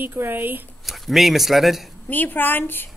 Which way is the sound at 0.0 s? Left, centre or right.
Right.